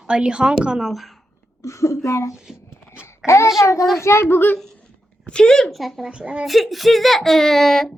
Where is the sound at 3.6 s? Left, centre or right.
Left.